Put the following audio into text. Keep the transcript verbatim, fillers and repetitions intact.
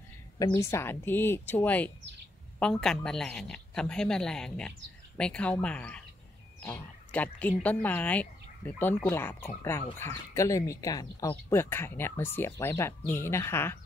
มันมีสารที่ช่วย ป้องกันแมลงอ่ะทำให้แมลงเนี่ยไม่เข้ามา กัดกินต้นไม้หรือต้นกุหลาบของเราค่ะก็เลยมีการเอาเปลือกไข่เนี่ยมาเสียบไว้แบบนี้นะคะ